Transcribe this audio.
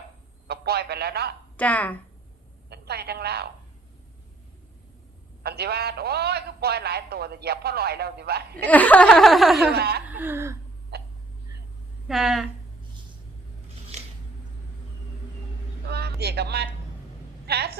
ก็ปล่อยไปแล้วเนาะ จ้า ทั้งไทยทั้งลาว อันสิว่า โอ้ย คือปล่อยหลายตัวแต่เหยียบพอลอยแล้วสิว่า สิว่า ค่ะ ว่าสิก็มักหาซ